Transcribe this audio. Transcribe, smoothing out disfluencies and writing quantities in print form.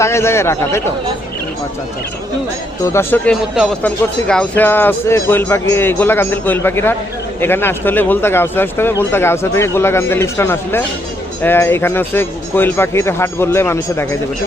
জায়গায় জায়গায় রাখা, তাই তো? আচ্ছা আচ্ছা আচ্ছা। তো দর্শক, এই মুহূর্তে অবস্থান করছি গাউসিয়া আছে কোয়েল পাখি, গোলাকান্দাইল কোয়েল পাখির হাট। এখানে আসতে হলে ভুলতা গাউসিয়া আসতে হবে। ভুলতা গাউসিয়া থেকে গোলাকান্দাইল স্ট্যান্ড আসলে এখানে হচ্ছে কোয়েল পাখির হাট বললে মানুষে দেখাই দেবে, ঠিক।